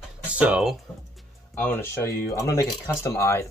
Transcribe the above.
So I want to show you, I'm going to make a custom eye.